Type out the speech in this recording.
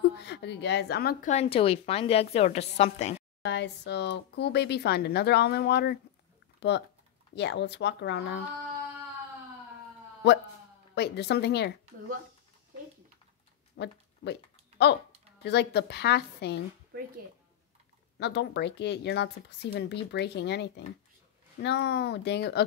Okay, guys, I'm gonna cut until we find the exit or just something. Guys, so cool baby found another almond water. But yeah, let's walk around now. What? Wait, there's something here. Wait, what? What? Wait. Oh, there's like the path thing. Break it. No, don't break it. You're not supposed to even be breaking anything. No, dang it.